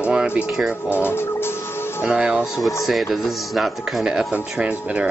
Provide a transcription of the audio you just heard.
Want to be careful. And I also would say that this is not the kind of FM transmitter.